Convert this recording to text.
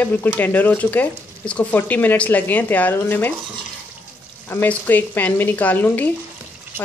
बिल्कुल टेंडर हो चुका है। इसको 40 मिनट्स लगे हैं तैयार होने में। अब मैं इसको एक पैन में निकाल लूँगी।